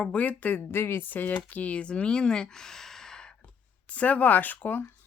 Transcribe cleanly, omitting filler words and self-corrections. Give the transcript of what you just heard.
Робити, дивіться, які зміни. Це важко.